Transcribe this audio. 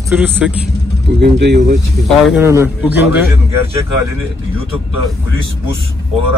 Yerleştirirsek. Bugün de yola çıkacağız. Aynen öyle. Bugün de Aracın gerçek halini YouTube'da Kulis Bus olarak.